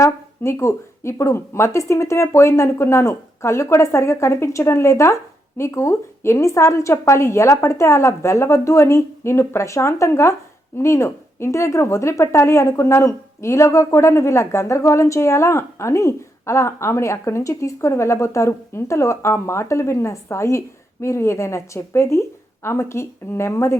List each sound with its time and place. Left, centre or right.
0.0 s a woman's voice: left